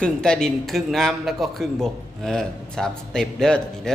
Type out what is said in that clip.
ครึ่งใต้ดิน ครึ่งน้ำ แล้วก็ครึ่งบก สามสเต็ปเด้อ ตัวนี้เด้อ.